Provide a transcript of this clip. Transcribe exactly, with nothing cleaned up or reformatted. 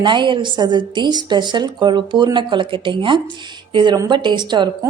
Vinayagar Chaturthi special கொ பூர்ண கொழுக்கட்டைங்க. இது ரொம்ப டேஸ்ட்டாக இருக்கும்.